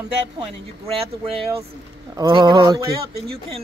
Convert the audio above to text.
From that point, and you grab the rails and take it all the way up, and you can.